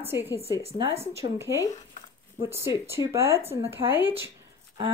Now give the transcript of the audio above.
So you can see it's nice and chunky, would suit two birds in the cage.